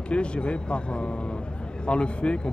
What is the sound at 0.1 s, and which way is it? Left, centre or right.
Speech, left.